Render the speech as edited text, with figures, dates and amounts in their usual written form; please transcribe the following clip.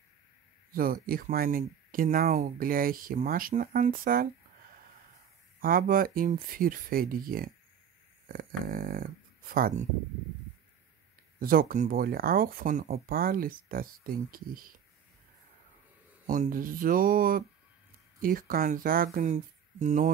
So, ich meine genau gleiche Maschenanzahl, aber im vierfädigen Faden. Sockenwolle auch von Opal ist das, denke ich. Und so, ich kann sagen,